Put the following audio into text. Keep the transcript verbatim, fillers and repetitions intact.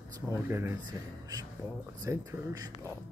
Morgen jetzt im Sport, Central Sport.